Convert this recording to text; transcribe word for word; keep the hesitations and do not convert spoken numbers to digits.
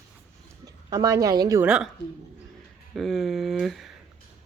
อาม่าใหญ่ยังอยู่เนาะ อืม